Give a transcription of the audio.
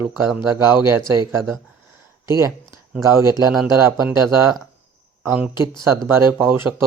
तालुका, समजा गाव घ्यायचं एखादं, ठीक आहे. गाव घेतल्यानंतर आपण त्याचा अंकित सातबारे पाहू शकतो.